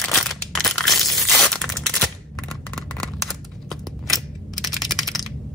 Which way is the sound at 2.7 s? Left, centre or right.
Centre.